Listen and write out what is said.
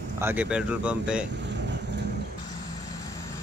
आगे petrol pump है।